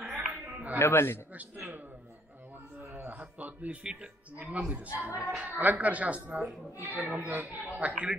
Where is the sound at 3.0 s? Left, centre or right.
Right.